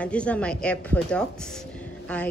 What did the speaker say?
And these are my hair products. I